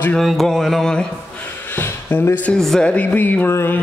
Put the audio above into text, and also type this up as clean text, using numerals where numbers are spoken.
Room going on. And this is Zaddy B room.